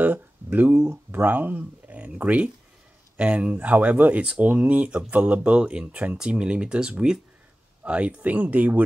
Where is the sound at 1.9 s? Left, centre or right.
Right.